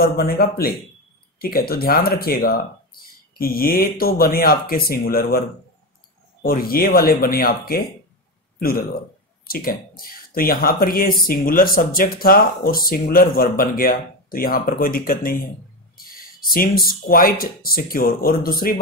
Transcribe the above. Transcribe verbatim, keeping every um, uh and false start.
Verb बनेगा play. ठीक है, तो ध्यान रखिएगा कि ये तो बने आपके सिंगुलर वर्ब और ये वाले बने आपके प्लूरल वर्ब। ठीक है, तो यहां पर ये सिंगुलर सब्जेक्ट था और सिंगुलर वर्ब बन गया, तो यहां पर कोई दिक्कत नहीं है। Seems quite secure, और दूसरी।